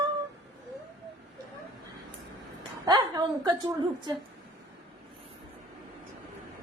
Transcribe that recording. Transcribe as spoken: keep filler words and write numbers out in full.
হ্যাঁ, আমার মুখে চুল ঢুকছে।